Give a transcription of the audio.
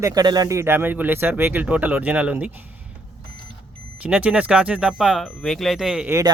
ఎక్కడ ఎలాంటి డ్యామేజ్ కూడా లేదు sir. Vehicle total original ఉంది. చిన్న చిన్న స్క్రాచెస్ తప్ప వెహికల్ అయితే ఏ.